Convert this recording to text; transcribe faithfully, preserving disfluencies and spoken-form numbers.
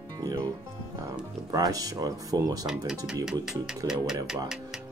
you know, um, a brush or a foam or something to be able to clear whatever.